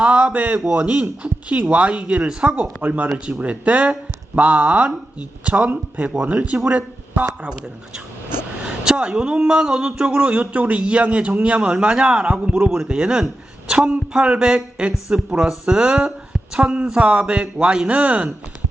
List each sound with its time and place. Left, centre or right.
0.0 s speech: right
8.4 s a man's voice: centre